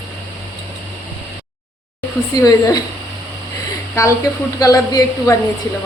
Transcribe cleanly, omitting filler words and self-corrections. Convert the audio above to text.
খুশি হয়ে যাবে। কালকে ফুড কালার দিয়ে একটু বানিয়েছিলাম।